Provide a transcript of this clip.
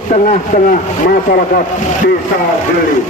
Tengah-tengah masyarakat Desa Deli.